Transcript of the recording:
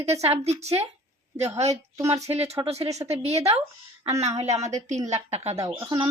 থেকে চাপ দিচ্ছে যে হয় তোমার ছেলে ছোট ছেলের সাথে বিয়ে দাও, আর না হলে আমাদের 3 লাখ টাকা দাও। এখন।